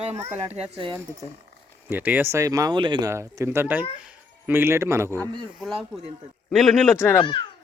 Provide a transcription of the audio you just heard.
మొక్కలు అటు చేస్తాయి అనిపించింది. ఎట్ట చేస్తాయి? మామూలే, ఇంకా తింటుంటాయి, మిగిలినట్టు మనకు. అమ్మి చూడు, గులాబీ పువ్వు తింటుంది. నీళ్ళు నీళ్ళు వచ్చినాయి రా.